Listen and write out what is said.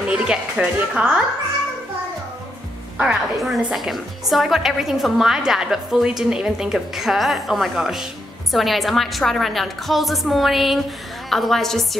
I need to get Kurtie a card. All right, I'll get you one in a second. So I got everything for my dad, but fully didn't even think of Kurt. Oh my gosh. So anyways, I might try to run down to Coles this morning. Otherwise, just